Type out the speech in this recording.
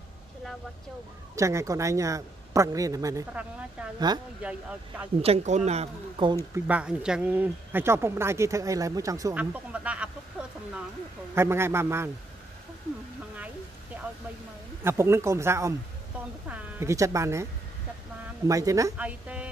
សាលាវត្តជុំ ចឹងហើយកូនឯងប្រឹងរៀនមែនទេ? ប្រឹងណាចៅនិយាយឲ្យចៅ។ អញ្ចឹងកូនពិបាកអញ្ចឹងហើយ ចុះឪពុកម្ដាយគេធ្វើអីឡើយ? មួយចង់សួរ។ ឪពុកម្ដាយឪពុកធ្វើសំណង់។ ហើយមួយថ្ងៃបានប៉ុន្មាន? មួយថ្ងៃគេឲ្យ30000។ ឪពុកនឹងកូនភាសាអ៊ំ? កូនភាសា។ គេចិត្តបានទេ? ចិត្តបាន។ មិនទេណា? អីទេ។